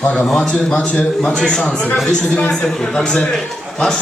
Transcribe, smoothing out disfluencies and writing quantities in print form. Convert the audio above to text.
Uwaga, no macie szansę, 29 sekund, także masz.